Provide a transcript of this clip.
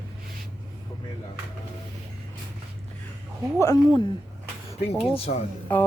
โหองุ่น Pink inside. อ๋อ